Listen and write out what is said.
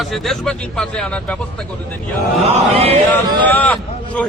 দেশবাসীর পাশে আনার ব্যবস্থা করে দেন ইয়া আল্লাহ।